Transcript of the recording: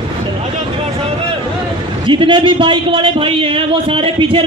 जितने भी बाइक वाले भाई हैं वो सारे पीछे।